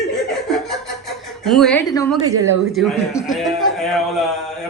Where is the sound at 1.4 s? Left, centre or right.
Centre.